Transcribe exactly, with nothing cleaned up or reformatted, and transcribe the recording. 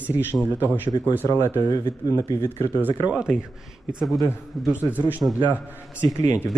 Рішення для того, щоб якоюсь ролетою від, напіввідкритою закривати їх, і це буде досить зручно для всіх клієнтів.